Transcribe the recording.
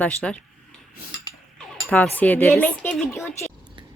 Arkadaşlar. Tavsiye ederiz. Yemekte video çek.